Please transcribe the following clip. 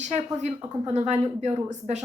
Dzisiaj opowiem o komponowaniu ubioru z beżowym.